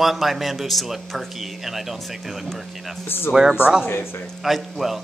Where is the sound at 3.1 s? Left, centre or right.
Left.